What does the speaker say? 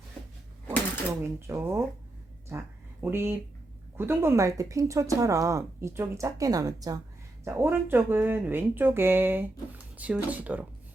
오른쪽 왼쪽. 자, 우리 구등분 말 때 핑초처럼 이쪽이 작게 남았죠. 자, 오른쪽은 왼쪽에 치우치도록.